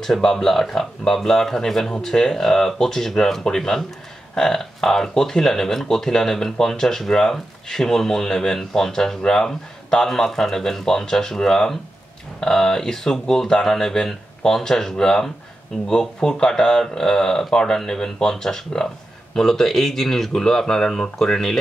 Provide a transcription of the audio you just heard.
হচ্ছে বাবলা আঠা। বাবলা আঠা নেবেন হচ্ছে 25 গ্রাম পরিমাণ। হ্যাঁ, আর কথিলা নেবেন, কথিলা নেবেন 50 গ্রাম, শিমুল মূল নেবেন 50 গ্রাম, তাল মাখনা নেবেন 50 গ্রাম, ইসুপগুল দানা নেবেন 50 গ্রাম, গোখুর কাটার পাউডার নেবেন 50 গ্রাম। মূলত এই জিনিসগুলো আপনারা নোট করে নিলে।